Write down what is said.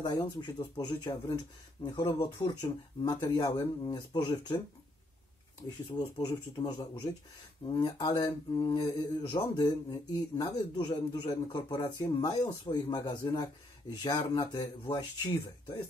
Nadającym się do spożycia, wręcz chorobotwórczym materiałem spożywczym, jeśli słowo spożywczy tu można użyć, ale rządy i nawet duże, duże korporacje mają w swoich magazynach ziarna te właściwe. To jest